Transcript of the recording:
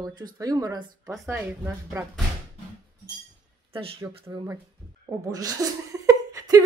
Чувство юмора спасает наш брак. Да ж ёб твою мать. О боже. Ты.